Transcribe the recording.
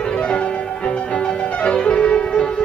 (no speech)